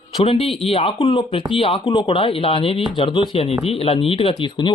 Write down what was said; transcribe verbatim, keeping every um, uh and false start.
చూడండి, ఈ ఆకుల్లో ప్రతి ఆకులో కూడా ఇలా అనేది జర్దోసి అనేది ఇలా నీట్ గా తీసుకుని.